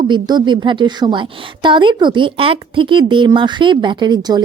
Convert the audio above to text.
বিদ্যুৎ বিভ্রাটের সময় তাদের প্রতি 1 থেকে 1.5 মাসে ব্যাটারির জলে।